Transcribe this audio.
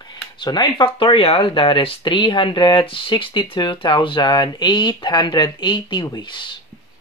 So 9 factorial, that is 362,880 ways.